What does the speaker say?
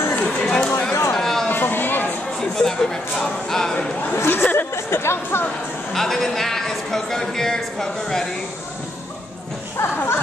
Oh my god, I fucking love it. People that we ripped off. Don't poke. Other than that, is Coco here? Is Coco ready?